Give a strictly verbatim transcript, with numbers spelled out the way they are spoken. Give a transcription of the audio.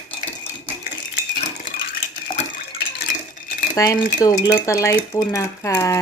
Time to glutalay po na kay.